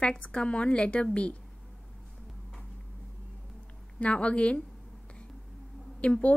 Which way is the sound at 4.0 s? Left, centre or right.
Left.